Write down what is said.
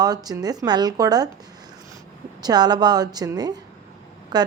వచ్చింది. స్మెల్ కూడా చాలా బాగా వచ్చింది.